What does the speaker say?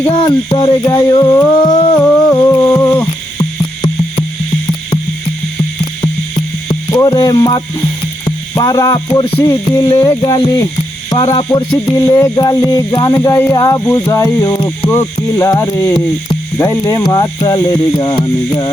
গান তার গায়ো। ওরে মাত পাড়া পড়শি দিলে গালি, পাড়া পড়শি দিলে গালি, গান গাইয়া বুঝাইও কোকিলা রে, গাইলে মাতালের গান।